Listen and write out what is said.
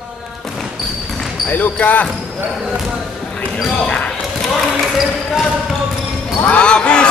Vai Luca! Bravissimo!